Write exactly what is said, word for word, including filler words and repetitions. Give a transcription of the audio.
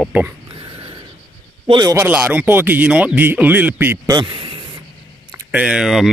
Volevo parlare un pochino di Lil Peep. Eh,